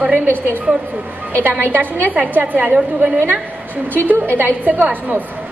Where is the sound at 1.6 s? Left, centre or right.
Right.